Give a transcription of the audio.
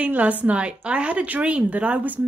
Last night, I had a dream that I was